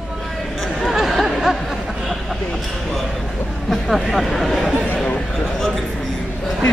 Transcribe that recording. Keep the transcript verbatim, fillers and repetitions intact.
I'm looking for you.